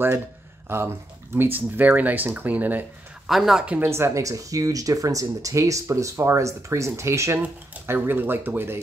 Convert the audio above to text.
Lead. Meat's very nice and clean in it. I'm not convinced that makes a huge difference in the taste, but as far as the presentation, I really like the way